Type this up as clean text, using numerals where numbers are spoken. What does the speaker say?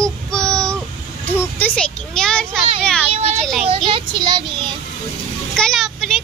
धूप तो सेकेंगे और साथ में आग भी जलाएंगे। छिला नहीं है। कल आपने।